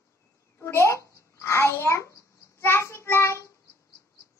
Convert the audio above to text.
Today I am traffic light.